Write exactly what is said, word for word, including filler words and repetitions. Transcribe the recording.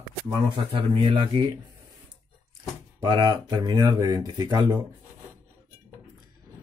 Vamos a echar miel aquí para terminar de identificarlo.